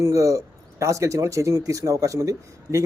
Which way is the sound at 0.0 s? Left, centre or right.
Right.